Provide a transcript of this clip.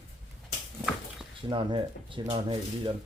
Chinan he, chinan he, ili an.